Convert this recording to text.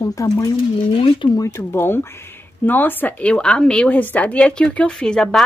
Um tamanho muito, muito bom. Nossa, eu amei o resultado. E aqui o que eu fiz? A